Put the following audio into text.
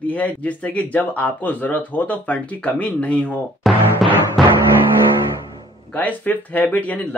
है, जिससे कि जब आपको जरूरत हो तो फंड की कमी नहीं हो। Guys, fifth habit यानी